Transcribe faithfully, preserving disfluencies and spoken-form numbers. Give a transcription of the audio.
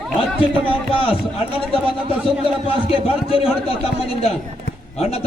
ಅತ್ಯುತ್ತಮ ಪಾಸ್. ಅಣ್ಣನಿಂದ ಬಂದಂತ ಸುಂದರ ಪಾಸ್ಗೆ ಭರ್ಜರಿ ಹೊಡೆತ ತಮ್ಮನಿಂದ. ಅಣ್ಣ.